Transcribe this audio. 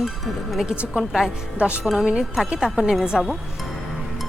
মানে কিছুক্ষণ প্রায় 10-15 মিনিট থাকি, তারপর নেমে যাব।